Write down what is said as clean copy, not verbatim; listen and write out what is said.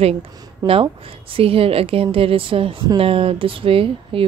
Now see here again, there is a this way you